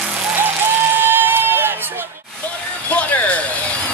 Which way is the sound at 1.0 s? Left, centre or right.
Right.